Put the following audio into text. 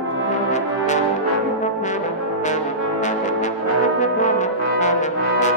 (no speech)